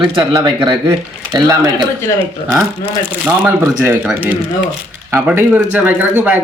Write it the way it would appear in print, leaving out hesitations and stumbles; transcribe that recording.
ஃப்ரிட்ஜரில் வைக்கிறதுக்கு எல்லாம் வைக்கிறேன். ஃப்ரிட்ஜில் வைக்கிறோம். ஆ? நார்மல் ஃப்ரிட்ஜில் வைக்கிறதுக்கு. அப்படி ஃப்ரிட்ஜை வைக்கிறதுக்கு.